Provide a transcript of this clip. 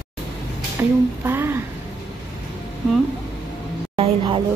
Ayun pa. Dahil Halloween.